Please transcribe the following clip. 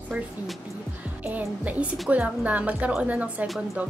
For Phoebe. And naisip ko lang na magkaroon na ng second dog.